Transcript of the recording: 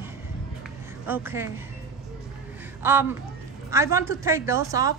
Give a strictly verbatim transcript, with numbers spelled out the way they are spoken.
Okay. Um, I want to take those off.